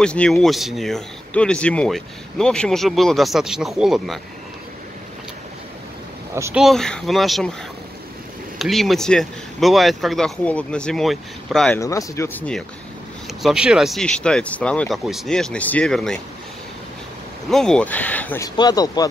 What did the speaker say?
Поздней осенью, то ли зимой. Ну, в общем, уже было достаточно холодно. А что в нашем климате бывает, когда холодно зимой? Правильно, у нас идет снег. Вообще Россия считается страной такой снежной, северной. Ну вот, значит, падал, падал.